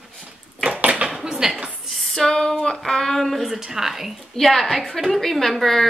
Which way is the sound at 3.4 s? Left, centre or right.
Centre.